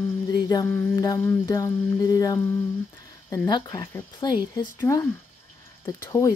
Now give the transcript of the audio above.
Diddy dum dum dum diddy dum. The Nutcracker played his drum. The toys.